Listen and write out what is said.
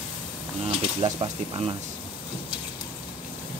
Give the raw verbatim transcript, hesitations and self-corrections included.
Karena api jelas pasti panas.